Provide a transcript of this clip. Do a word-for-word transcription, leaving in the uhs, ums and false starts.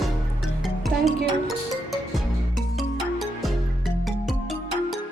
Thank you.